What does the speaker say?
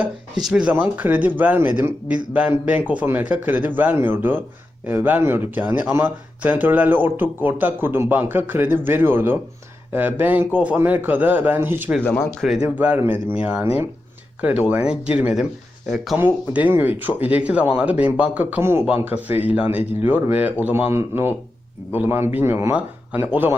Hiçbir zaman kredi vermedim. Ben Bank of America kredi vermiyordu. Vermiyorduk yani ama senatörlerle ortak kurduğum banka kredi veriyordu. Bank of America'da ben hiçbir zaman kredi vermedim yani. Kredi olayına girmedim. Kamu dediğim gibi çok ileriki zamanlarda benim banka kamu Bankası ilan ediliyor ve o zaman bilmiyorum ama hani o zaman.